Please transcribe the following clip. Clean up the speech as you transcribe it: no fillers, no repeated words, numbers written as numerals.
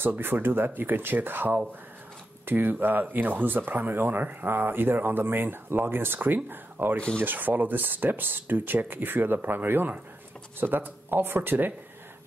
So before you do that, you can check how to who's the primary owner, either on the main login screen, or you can just follow these steps to check if you're the primary owner. So that's all for today.